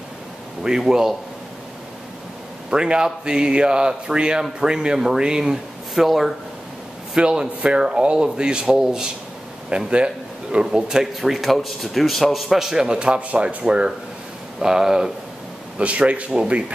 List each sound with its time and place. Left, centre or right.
0.7 s speech: centre
2.7 s speech: centre
6.0 s a man's voice: centre
7.2 s speech: centre
9.7 s a man's voice: right
11.1 s a man's voice: centre
15.8 s speech: right